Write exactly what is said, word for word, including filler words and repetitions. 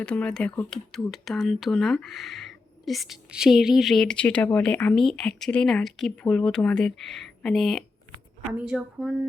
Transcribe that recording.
তোমরা দেখো কি দুর্দান্ত না, just cherry red যেটা বলে। আমি অ্যাকচুয়ালি না কি বলবো তোমাদের, মানে আমি যখন।